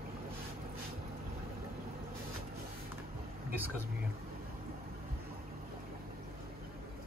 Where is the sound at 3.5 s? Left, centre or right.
Centre.